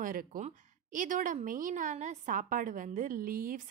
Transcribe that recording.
இருக்கும். இதோட மெயினான சாப்பாடு வந்து லீவ்ஸ்.